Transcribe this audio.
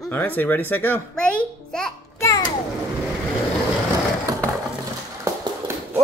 All right, say ready, set, go. Ready, set, go.